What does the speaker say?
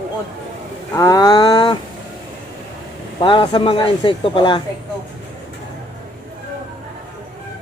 Uod. Ah, para sa mga insekto pala. Insekto.